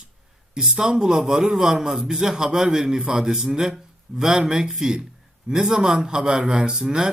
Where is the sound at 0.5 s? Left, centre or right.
Centre.